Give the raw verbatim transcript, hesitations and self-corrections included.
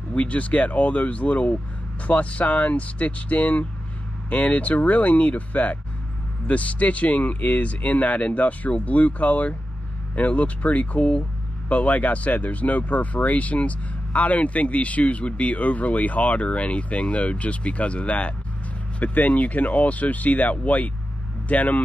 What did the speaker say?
We just get all those little plus signs stitched in, and it's a really neat effect. The stitching is in that industrial blue color, and it looks pretty cool. But like I said, there's no perforations. I don't think these shoes would be overly hot or anything though, just because of that. But then you can also see that white denim.